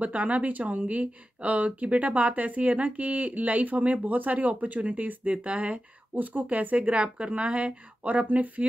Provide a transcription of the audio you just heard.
बताना भी चाहूँगी कि बेटा बात ऐसी है ना कि लाइफ हमें बहुत सारी अपॉर्चुनिटीज़ देता है, उसको कैसे ग्रैब करना है और अपने फियर।